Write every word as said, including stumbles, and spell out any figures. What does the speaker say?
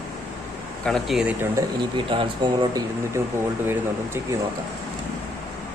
Connect ചെയ്തിട്ടുണ്ട്. ഇനിയിപ്പോൾ ഈ ട്രാൻസ്ഫോമറിലോട്ട് ഇരുന്നൂറ്റി മുപ്പത് വോൾട്ട് വരുന്നുണ്ടോ ചെക്ക് ചെയ്ത് നോക്കാം.